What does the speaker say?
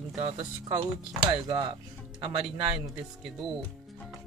私買う機会があまりないのですけど。